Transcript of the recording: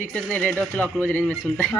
6 ने red dot चलाओ, close range में सुनता है।